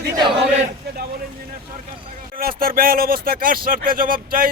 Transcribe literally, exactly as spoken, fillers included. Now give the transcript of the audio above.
দিতে হবে। ডাবল ইঞ্জিনের সরকার রাস্তার বেহাল অবস্থা কার স্বার্থে, জবাব চাই।